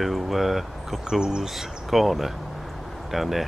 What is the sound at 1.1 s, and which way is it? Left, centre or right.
Speech, centre.